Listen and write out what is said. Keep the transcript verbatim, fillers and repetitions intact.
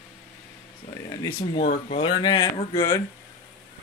So yeah, I need some work. But other than that, we're good.